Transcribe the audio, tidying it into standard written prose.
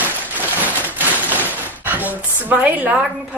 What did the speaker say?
Zwei Lagen.